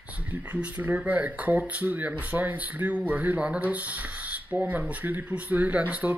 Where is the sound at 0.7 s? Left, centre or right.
Right.